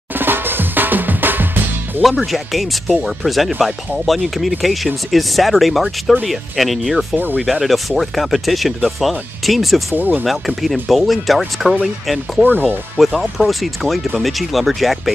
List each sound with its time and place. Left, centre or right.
0.2 s drum: right
2.3 s speech: centre
9.9 s speech: right
10.2 s speech: centre